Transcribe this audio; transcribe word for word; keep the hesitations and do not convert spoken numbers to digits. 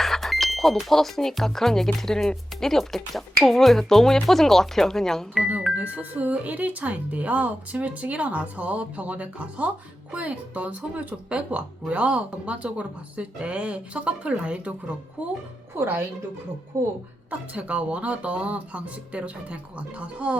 코가 높아졌으니까 그런 얘기 들을 일이 없겠죠? 모르겠어요. 너무 예뻐진 것 같아요, 그냥. 저는 오늘 수술 일 일차인데요. 아침 일찍 일어나서 병원에 가서 코에 있던 솜을 좀 빼고 왔고요. 전반적으로 봤을 때 쌍꺼풀 라인도 그렇고 코 라인도 그렇고 딱 제가 원하던 방식대로 잘 된 것 같아서.